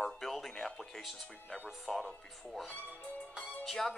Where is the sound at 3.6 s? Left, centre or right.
Centre.